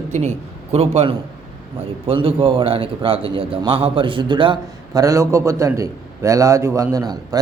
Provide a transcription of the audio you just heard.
శక్తిని, కృపను మరి పొందుకోవడానికి ప్రార్థన చేద్దాం. మహాపరిశుద్ధుడా, పరలోకపు తండ్రి, వేలాది వందనాలు.